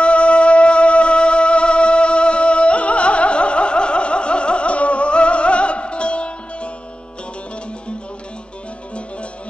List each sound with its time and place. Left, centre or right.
0.0 s music: left